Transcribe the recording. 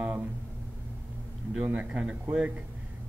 I'm doing that kind of quick.